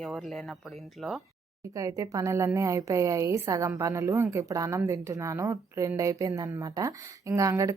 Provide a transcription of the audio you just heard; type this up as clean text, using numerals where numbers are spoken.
ఎవరు లేనప్పుడు ఇంట్లో. ఇక అయితే పనులన్నీ అయిపోయాయి, సగం పనులు. ఇంక ఇప్పుడు అన్నం తింటున్నాను, 2 అయిపోయిందనమాట. ఇంకా అంగడి.